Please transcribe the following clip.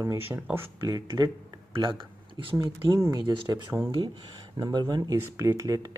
Formation of platelet plug. इसमें तीन major steps होंगे। Number 1 is platelet.